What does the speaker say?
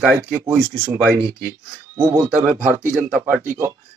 शिकायत की, कोई उसकी सुनवाई नहीं की। वो बोलता है मैं भारतीय जनता पार्टी को।